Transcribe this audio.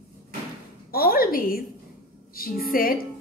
Always, she said.